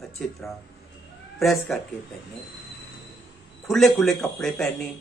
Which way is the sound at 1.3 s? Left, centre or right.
Centre.